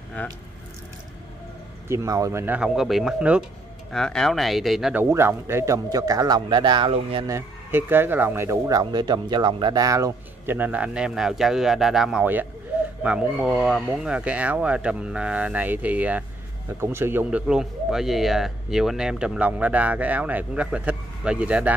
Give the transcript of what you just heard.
Đó. Chim mồi mình nó không có bị mất nước. Đó, áo này thì nó đủ rộng để trùm cho cả lòng đa đa luôn nha anh em. Thiết kế cái lòng này đủ rộng để trùm cho lòng đa đa luôn, cho nên là anh em nào chơi đa đa mồi á mà muốn mua, muốn cái áo trùm này thì cũng sử dụng được luôn. Bởi vì nhiều anh em trùm lòng đa đa cái áo này cũng rất là thích, bởi vì đa đa.